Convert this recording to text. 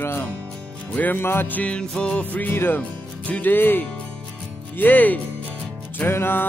Drum. We're marching for freedom today. Yeah, turn on.